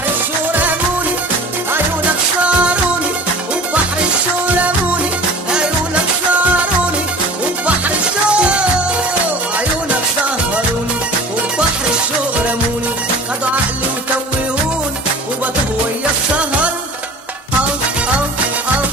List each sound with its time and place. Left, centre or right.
0.5 s music: right
8.3 s music: right